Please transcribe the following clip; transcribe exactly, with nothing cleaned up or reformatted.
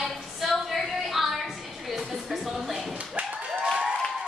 I'm so very, very honored to introduce Miss Crystal McLean.